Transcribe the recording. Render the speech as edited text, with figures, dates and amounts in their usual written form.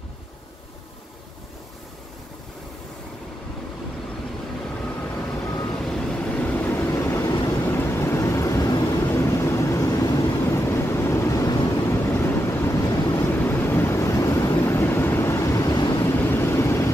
(no speech)